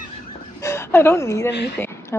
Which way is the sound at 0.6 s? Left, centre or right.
Centre.